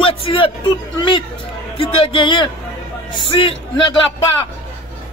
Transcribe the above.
Retire tout mit ki te genyen si nèg la pa.